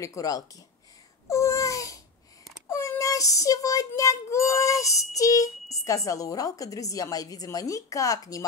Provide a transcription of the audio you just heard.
Уралки. Ой, у нас сегодня гости, сказала Уралка, друзья мои, видимо, никак не